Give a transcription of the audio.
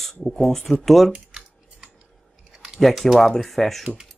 O construtor, e aqui eu abro e fecho.